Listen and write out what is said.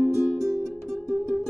(no speech)